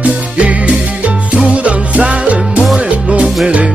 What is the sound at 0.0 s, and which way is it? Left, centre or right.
Music, right.